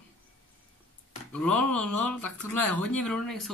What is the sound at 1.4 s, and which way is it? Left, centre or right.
Speech, centre.